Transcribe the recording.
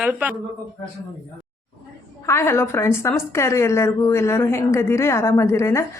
Hi hello friends, ನಮಸ್ಕಾರ ರೀ ಎಲ್ಲರಿಗೂ. ಎಲ್ಲರೂ ಹೆಂಗದಿರಿ? ಆರಾಮದಿರೇನ?